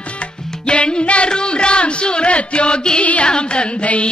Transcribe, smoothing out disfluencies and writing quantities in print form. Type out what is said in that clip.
எண்ணரும் ராம் சுரத் யோகியாம் தந்தை.